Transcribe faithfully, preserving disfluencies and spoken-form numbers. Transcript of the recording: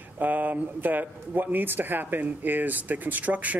Um, that what needs to happen is the construction.